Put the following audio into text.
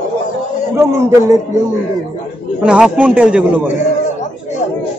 পুরো মুন্টেল নেই, পিওর মুন্টেল নেই। মানে হাফ মুন টেল যেগুলো বলে।